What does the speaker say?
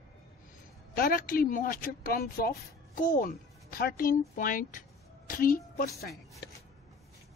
Directly moisture comes of corn 13.3%.